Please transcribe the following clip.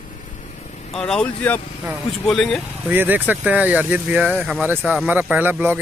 और राहुल जी आप कुछ बोलेंगे? तो ये देख सकते हैं, ये अर्जित भैया है हमारे साथ, हमारा पहला ब्लॉग।